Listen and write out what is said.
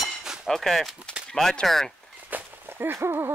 Okay, my turn.